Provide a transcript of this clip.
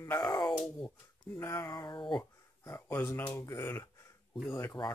No, no, that was no good. We like rock.